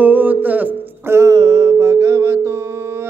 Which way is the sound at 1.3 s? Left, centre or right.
Right.